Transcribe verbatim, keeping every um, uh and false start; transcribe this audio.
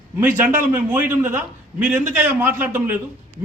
మీ జెండాలు మేము మోయడం లేదా? మీరు ఎందుకయ్యా మాట్లాడటం లేదు?